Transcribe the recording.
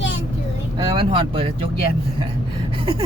เออมันหอนเปิดกระจกแยน